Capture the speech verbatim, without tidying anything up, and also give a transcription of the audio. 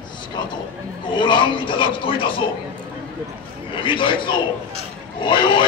しかとご覧いただくといたそう。組隊一同ご用意。